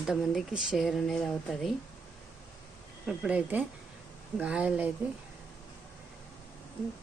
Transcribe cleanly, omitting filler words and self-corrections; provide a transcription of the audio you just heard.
కొంతమందికి షేర్ అనేది అవుతుంది. ఇప్పుడైతే గాయలు అయితే.